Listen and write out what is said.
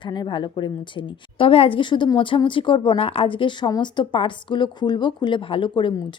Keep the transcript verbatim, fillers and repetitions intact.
এখানে ভালো করে মুছে নিই। তবে আজকে শুধু মোছামুছি করবো না, আজকে সমস্ত পার্টসগুলো খুলবো, খুলে ভালো করে মুছবো।